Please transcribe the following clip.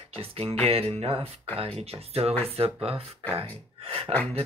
Just can't get enough guy, just always a buff guy. I'm the